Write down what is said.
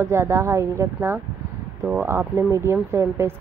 ज़्यादा हाई नहीं रखना, तो आपने मीडियम फ्लेम पे।